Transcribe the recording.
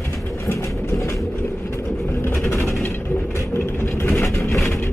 (no speech)